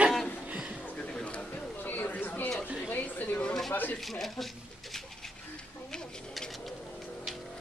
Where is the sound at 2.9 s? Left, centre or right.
Left.